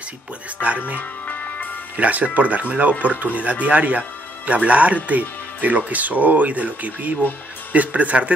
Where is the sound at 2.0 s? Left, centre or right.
Right.